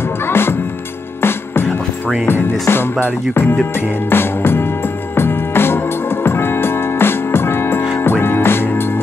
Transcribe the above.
A friend is somebody you can depend on when you're in.